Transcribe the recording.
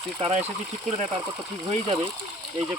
তারা এসে যদি ঠিক করে দেয় তারপর তো ঠিক হয়েই যাবে। এই যে।